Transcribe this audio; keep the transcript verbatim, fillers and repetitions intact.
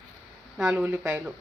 నాలుగు ఉల్లిపాయలు.